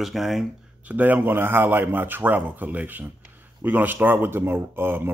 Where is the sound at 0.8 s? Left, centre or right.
Right.